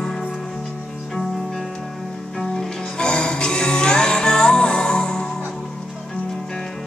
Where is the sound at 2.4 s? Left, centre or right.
Centre.